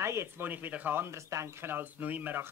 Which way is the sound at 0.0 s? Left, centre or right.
Right.